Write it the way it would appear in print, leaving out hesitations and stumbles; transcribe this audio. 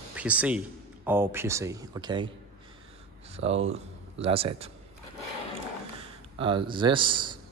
PC or PC, okay? So that's it. This.